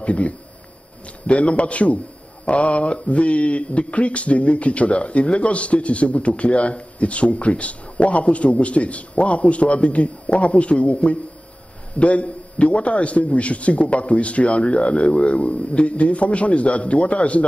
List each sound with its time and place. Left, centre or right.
0.0 s speech: left